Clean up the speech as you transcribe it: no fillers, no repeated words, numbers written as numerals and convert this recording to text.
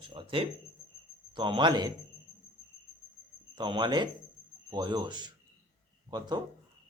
অতএব তমালের বয়স কত?